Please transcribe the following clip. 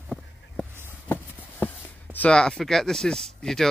So I forget this is, you don't